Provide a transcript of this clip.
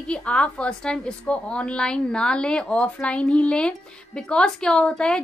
कि आप first time इसको ऑनलाइन ना लें, ऑफलाइन ही लें। Because क्या होता है,